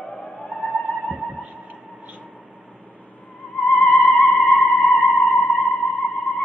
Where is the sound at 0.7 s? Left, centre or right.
Left.